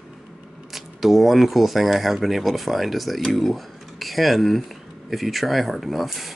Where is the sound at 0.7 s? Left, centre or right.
Centre.